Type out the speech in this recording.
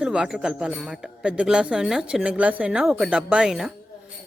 Water కలపాలన్నమాట. పెద్ద glass అయినా చిన్న గ్లాస్ అయినా ఒక డబ్బా అయినా.